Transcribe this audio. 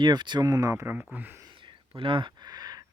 Є в цьому напрямку. Поля.